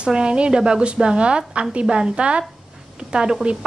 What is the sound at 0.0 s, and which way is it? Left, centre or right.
A woman's voice, centre.